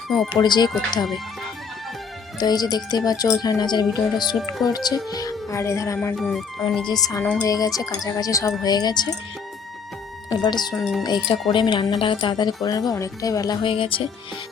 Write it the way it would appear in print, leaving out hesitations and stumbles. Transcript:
ওপরে যেয়ে করতে হবে। তো এই যে দেখতেই পাচ্ছ ওইখানে নাচের ভিডিওটা শ্যুট করছে। আর এধারে আমার আমার নিজের স্নানও হয়ে গেছে, কাছাকাছি সব হয়ে গেছে। এবারে এইটা করে আমি রান্নাটা তাড়াতাড়ি করে নেবো, অনেকটাই বেলা হয়ে গেছে।